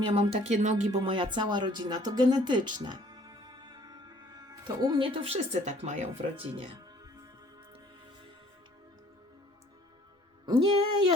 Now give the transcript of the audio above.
Ja mam takie nogi, bo moja cała rodzina to genetyczne. To u mnie to wszyscy tak mają w rodzinie. Nie, ja